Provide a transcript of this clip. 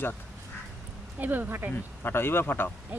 যাক। এইভাবে ফাটাই। ফাটাও, এইবার ফাটাও।